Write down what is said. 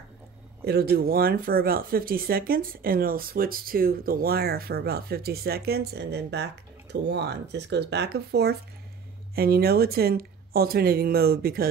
It'll do wand for about 50 seconds, and it'll switch to the wire for about 50 seconds, and then back to wand. Just goes back and forth, and you know it's in alternating mode because